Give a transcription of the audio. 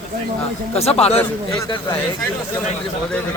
कसं पाहता? एकच आहे की मुख्यमंत्री महोदय.